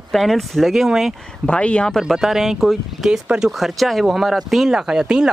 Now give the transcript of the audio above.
Panels लगे हुए हैं। भाई यहाँ पर बता रहे हैं कोई कि इस पर जो ख़र्चा है वो हमारा 3 लाख आया, 3 लाख।